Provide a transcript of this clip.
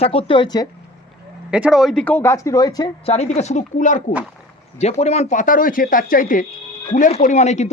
করতে হয়েছে। এছাড়া ওই দিকেও গাছটি রয়েছে, চারিদিকে শুধু কুল আর কুল। যে পরিমাণ পাতা রয়েছে তার চাইতে কুলের পরিমাণে কিন্তু।